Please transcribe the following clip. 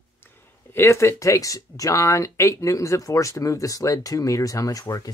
If it takes John 8 newtons of force to move the sled 2 meters, how much work is